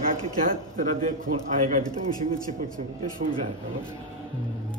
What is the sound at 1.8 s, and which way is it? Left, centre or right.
Speech, centre.